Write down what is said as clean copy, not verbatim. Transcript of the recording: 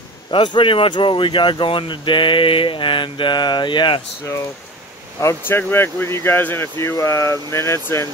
That's pretty much what we got going today, and yeah, so I'll check back with you guys in a few minutes and